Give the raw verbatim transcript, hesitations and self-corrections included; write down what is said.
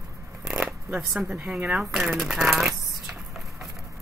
Left something hanging out there in the past.